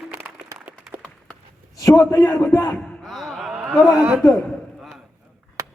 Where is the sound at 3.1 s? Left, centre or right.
Centre.